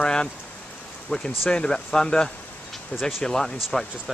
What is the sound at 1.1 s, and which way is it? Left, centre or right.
Speech, left.